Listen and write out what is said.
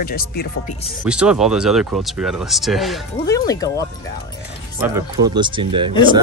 Gorgeous, beautiful piece. We still have all those other quilts we got to list too. Oh, yeah. Well, they only go up in value. We'll have a quilt listing day. What's that?